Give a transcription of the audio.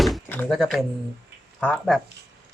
อันนี้ก็จะเป็นพระแบบ